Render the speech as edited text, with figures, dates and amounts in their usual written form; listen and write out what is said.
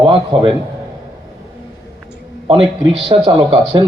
অবাক হবেন, অনেক রিক্সা চালক আছেন।